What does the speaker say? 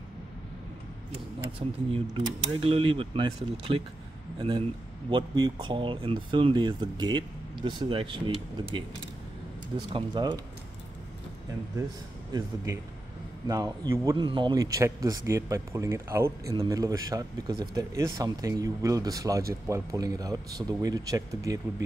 This is not something you do regularly, but nice little click. And then what we call in the film days the gate. This is actually the gate. This comes out, and this is the gate. Now, you wouldn't normally check this gate by pulling it out in the middle of a shot, because if there is something, you will dislodge it while pulling it out. So the way to check the gate would be